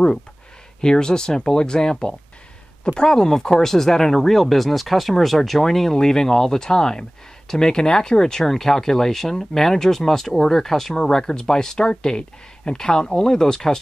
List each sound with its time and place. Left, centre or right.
0.7 s speech: centre